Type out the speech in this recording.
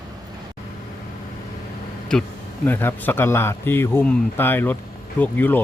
จุดนะครับสักหลาดที่หุ้มใต้รถพวกยุโรป